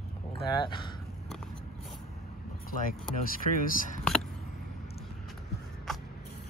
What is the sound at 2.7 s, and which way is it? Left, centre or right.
Speech, left.